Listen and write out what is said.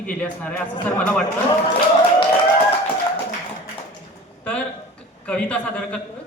गेली असणार आहे असं सर मला वाटतं. तर कविता सादर करतो.